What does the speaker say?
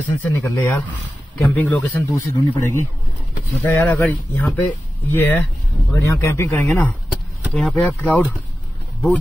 से निकल ले यार, कैंपिंग लोकेशन दूसरी ढूंढनी पड़ेगी। मतलब यार अगर यहाँ पे ये है, अगर यहाँ कैंपिंग करेंगे ना तो यहाँ पे यार क्लाउड बहुत।